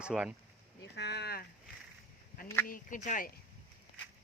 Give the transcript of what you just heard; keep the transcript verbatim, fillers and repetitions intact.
สวน ดีค่ะ อันนี้นี่ขึ้นช่าย